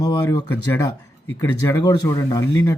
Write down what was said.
అమ్మవారి యొక్క జడ, ఇక్కడ జడ కూడా చూడండి అల్లినట్టు.